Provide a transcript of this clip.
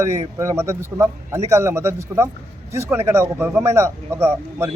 ప్రజల మద్దతు తీసుకుందాం, అన్ని కాలాల మద్దతు తీసుకుందాం. తీసుకొని ఇక్కడ ఒక భవ్యమైన ఒక మరి.